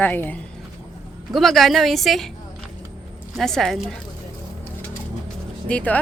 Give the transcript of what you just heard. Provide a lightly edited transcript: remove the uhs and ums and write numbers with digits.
Ayan. Gumagana, Wincy? Nasaan? Dito ah.